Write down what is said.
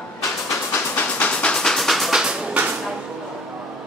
(no speech)